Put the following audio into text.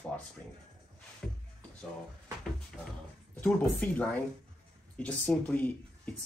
Spring. So the turbo feedline, it just simply, it's